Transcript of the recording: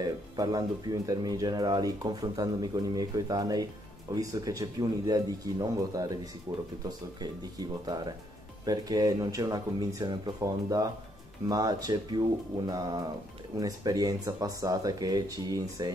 Parlando più in termini generali, confrontandomi con i miei coetanei, ho visto che c'è più un'idea di chi non votare di sicuro piuttosto che di chi votare, perché non c'è una convinzione profonda, ma c'è più un'esperienza passata che ci insegna.